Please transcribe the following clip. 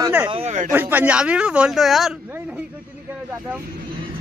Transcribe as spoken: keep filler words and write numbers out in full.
कुछ पंजाबी में बोल दो यार। नहीं नहीं कुछ नहीं कहना चाहता हूँ।